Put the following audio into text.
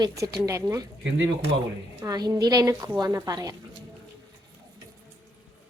വെച്ചിട്ടുണ്ടായിരുന്നേ. हिंदी में कुआ बोले। ആ, ഹിന്ദിയിൽ അതിനെ കുവാന്നാ പറയാം.